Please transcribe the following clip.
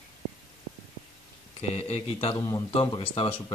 Que he quitado un montón porque estaba súper